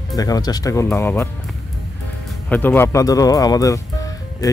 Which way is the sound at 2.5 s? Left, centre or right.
Centre.